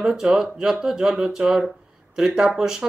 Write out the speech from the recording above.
যত জলচর। ত্রিতাপ।